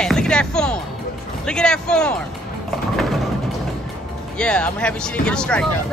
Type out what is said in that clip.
Look at that form. Look at that form. Yeah, I'm happy she didn't get a strike though.